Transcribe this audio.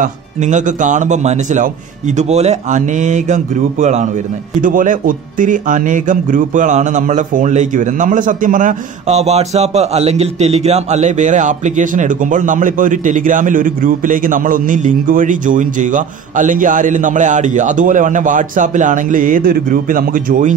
നിങ്ങൾക്ക് കാണുമ്പോൾ മനസ്സിലാവും, ഇതുപോലെ അനേകം ഗ്രൂപ്പുകളാണ് വരുന്നത്. ഇതുപോലെ ഒത്തിരി അനേകം ഗ്രൂപ്പുകളാണ് നമ്മളുടെ ഫോണിലേക്ക് വരുന്നത്. നമ്മൾ സത്യം പറഞ്ഞാൽ വാട്സാപ്പ് അല്ലെങ്കിൽ ടെലിഗ്രാം അല്ലെങ്കിൽ വേറെ ആപ്ലിക്കേഷൻ എടുക്കുമ്പോൾ നമ്മളിപ്പോൾ ഒരു ടെലിഗ്രാമിൽ ഒരു ഗ്രൂപ്പിലേക്ക് നമ്മളൊന്നി ലിങ്ക് വഴി ജോയിൻ ചെയ്യുക, അല്ലെങ്കിൽ ആരെങ്കിലും നമ്മളെ ആഡ് ചെയ്യുക. അതുപോലെ തന്നെ വാട്സാപ്പിലാണെങ്കിൽ ഏതൊരു ഗ്രൂപ്പിൽ നമുക്ക് ജോയിൻ